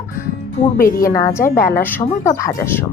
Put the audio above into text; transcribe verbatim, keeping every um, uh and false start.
পুর বেরিয়ে না যায় বেলার সময় বা ভাজার সময়।